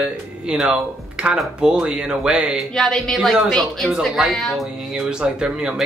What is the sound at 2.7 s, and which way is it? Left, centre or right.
A woman's voice, centre.